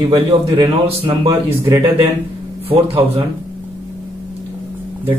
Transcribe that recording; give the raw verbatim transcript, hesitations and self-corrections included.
The value of the Reynolds number is greater than four thousand, the